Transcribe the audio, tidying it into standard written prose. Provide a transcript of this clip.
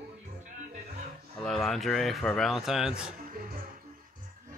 Hello lingerie for Valentine's.